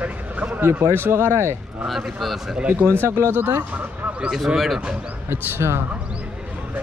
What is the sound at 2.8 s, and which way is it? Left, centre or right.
Speech, right.